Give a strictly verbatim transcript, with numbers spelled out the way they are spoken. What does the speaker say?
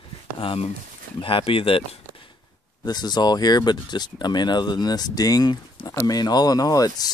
Um, I'm happy that this is all here, but it just, I mean, other than this ding, I mean, all in all, it's